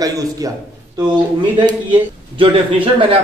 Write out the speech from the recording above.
का यूज किया। तो उम्मीद है कि ये जो डेफिनेशन मैंने।